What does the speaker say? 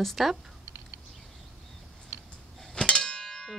Step.